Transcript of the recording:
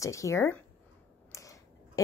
It here.